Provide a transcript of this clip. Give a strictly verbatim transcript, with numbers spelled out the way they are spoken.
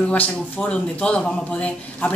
Creo que va a ser un foro donde todos vamos a poder aprender.